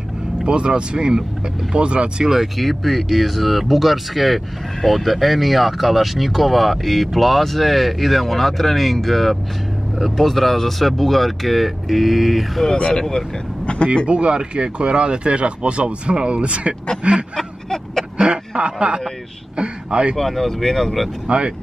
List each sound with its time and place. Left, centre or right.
0.4 s speech: right
2.2 s speech: centre
12.7 s speech: left
14.0 s speech: right
17.4 s vehicle: centre
18.2 s a sound: right
19.5 s speech: right
20.2 s speech: centre
21.3 s speech: right